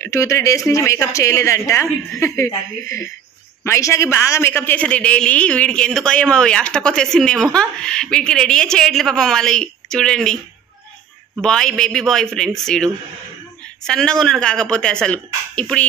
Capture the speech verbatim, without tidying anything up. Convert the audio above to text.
Two three days నుంచి makeup చేయలేదంట. మహిషాకి బాగా makeup చేసేది డైలీ, వీడికి ఎందుకో ఏమో యాష్టకొచ్చేసిందేమో, వీడికి రెడీయే చేయట్లేదు పాపం. మళ్ళీ చూడండి, bye baby bye friends, వీడు సన్నగా ఉన్నాడు కాకపోతే అసలు. ఇప్పుడు.